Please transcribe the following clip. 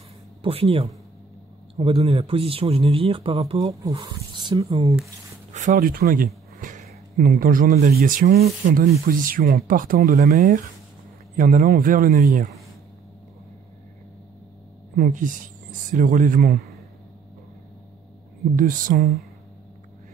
Pour finir, on va donner la position du navire par rapport au phare du Toulinguet. Donc dans le journal de navigation, on donne une position en partant de la mer et en allant vers le navire. Donc ici, c'est le relèvement 200.